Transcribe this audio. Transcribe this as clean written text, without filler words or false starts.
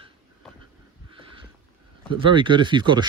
But very good if you've got a